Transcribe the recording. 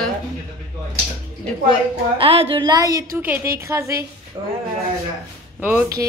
De quoi? Ah, de l'ail et tout qui a été écrasé. Voilà. Ok.